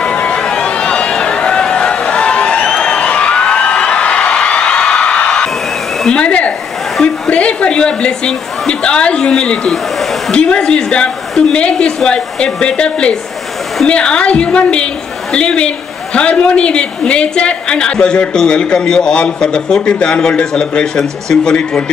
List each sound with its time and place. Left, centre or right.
0.0 s run: left
2.7 s a sound: centre
7.2 s a woman's voice: left